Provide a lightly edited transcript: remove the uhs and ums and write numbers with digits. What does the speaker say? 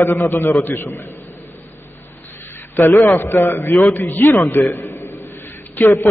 Πάτερ να τον ερωτήσουμε. Τα λέω αυτά διότι γίνονται και.